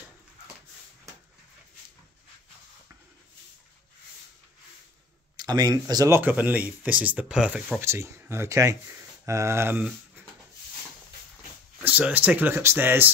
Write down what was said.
I mean, as a lock up and leave, this is the perfect property, okay? So let's take a look upstairs.